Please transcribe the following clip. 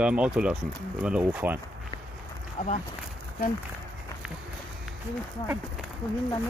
Da im Auto lassen, wenn wir da hochfahren. Aber dann würde ich sagen, wohin damit?